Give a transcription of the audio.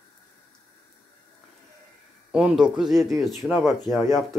19.700. Şuna bak ya, yaptı.